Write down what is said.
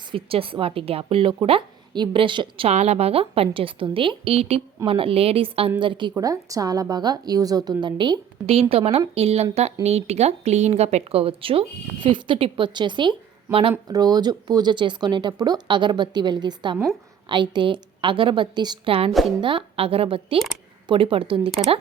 Switches వాటి గ్యాపుల్లో కూడా ఈ బ్రష్ చాలా బాగా పనిచేస్తుంది. ఈ టిప్ మన లేడీస్ అందరికీ కూడా చాలా బాగా యూజ్ అవుతుందండి. దీంతో మనం ఇల్లంతా నీట్గా క్లీన్గా పెట్టుకోవచ్చు. ఫిఫ్త్ టిప్ వచ్చేసి మనం రోజు పూజ చేసుకునేటప్పుడు అగరబత్తి వెలిగిస్తాము. అయితే అగరబత్తి స్టాండ్ కింద అగరబత్తి పొడి పడుతుంది కదా.